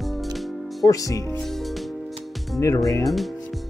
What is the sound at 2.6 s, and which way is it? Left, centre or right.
Speech, left.